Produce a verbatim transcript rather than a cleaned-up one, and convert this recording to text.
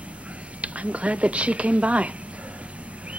I'm glad that she came by.